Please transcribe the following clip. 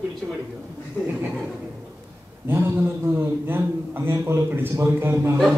ഞാൻ അങ്ങേ പോലെ പിടിച്ചു പറിക്കാരനാണ്.